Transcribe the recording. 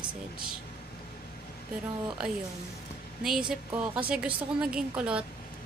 Message. Pero, ayun. Naisip ko, kasi gusto ko maging kulot.